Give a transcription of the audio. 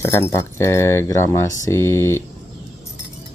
Akan pakai gramasi.